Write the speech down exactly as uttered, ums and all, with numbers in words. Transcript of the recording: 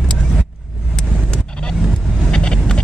(no speech)